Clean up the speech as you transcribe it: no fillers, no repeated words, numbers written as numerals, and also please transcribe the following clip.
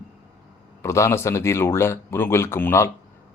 பிரதான சன்னதியில் உள்ள முருகன் கோயிலுக்கு முன்னால்.